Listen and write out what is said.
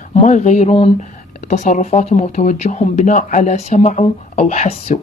ما يغيرون تصرفاتهم أو توجههم بناء على سمعوا أو حسوا.